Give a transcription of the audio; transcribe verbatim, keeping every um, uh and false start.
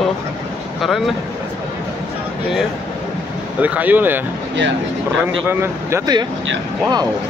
Oh, keren nih. Iya. Dari kayu nih ya? Iya. Keren keren ya. Jati ya? Ya. Wow.